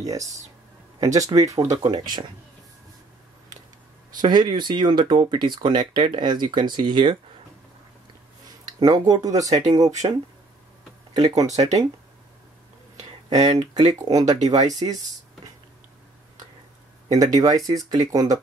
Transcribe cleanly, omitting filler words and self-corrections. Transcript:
Yes, and just wait for the connection. So here you see on the top it is connected, as you can see here. Now go to the setting option, click on setting and click on the devices. In the devices, click on the